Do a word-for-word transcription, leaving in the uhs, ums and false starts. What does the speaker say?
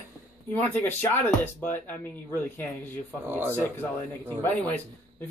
You want to take a shot of this, but I mean, you really can't because you fucking get sick because all that nicotine. But anyways, if